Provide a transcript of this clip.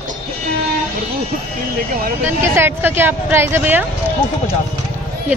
के सेट्स का क्या प्राइस है भैया? 250। ये।